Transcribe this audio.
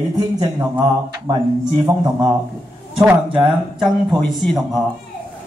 李天正同學、文志峰同學，操行長曾佩斯同學。